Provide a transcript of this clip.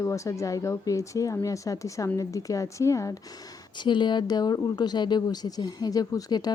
বসার জায়গাও পেয়েছি। আমি আর সাথী সামনের দিকে আছি, আর ছেলে আর দেওর উল্টো সাইডে বসেছে। এই যে পুচকেটা।